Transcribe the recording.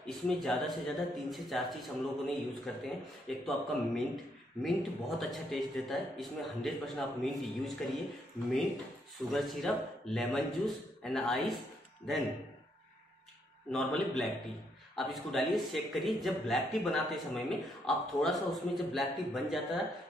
इसमें ज़्यादा से ज़्यादा 3 से 4 चीज़ हम लोगों ने यूज़ करते हैं। एक तो आपका मिंट, मिंट बहुत अच्छा टेस्ट देता है, इसमें 100% आप मिंट यूज करिए। Mint, sugar syrup, lemon juice and ice, then normally black tea. आप इसको डालिए, सेक करिए। जब ब्लैक टी बनाते समय में आप थोड़ा सा उसमें जब ब्लैक टी बन जाता है।